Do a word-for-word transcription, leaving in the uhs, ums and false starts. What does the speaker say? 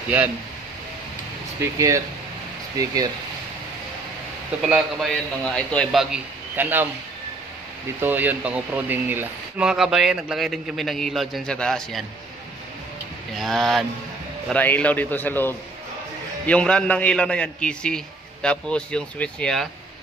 Yan. Speaker, speaker. Ito pala kabayan, mga ito ay buggy. Can-Am. Dito yun, pang off-roading nila. Mga kabayan, naglagay din kami ng ilaw dyan sa taas. Yan. Yan. Para ilaw dito sa loob. Yung brand ng ilaw na yan, K C. Tapos yung switch niya,